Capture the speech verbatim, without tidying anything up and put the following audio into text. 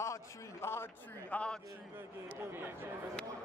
R three, R three, R three.